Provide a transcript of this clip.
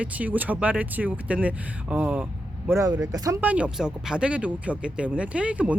치우고 저 발에 치우고 그때는 뭐라 그럴까, 선반이 없어갖고 바닥에 두고 키웠기 때문에 되게 못.